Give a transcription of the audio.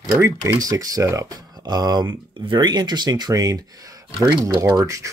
Very basic setup. Very interesting train, very large.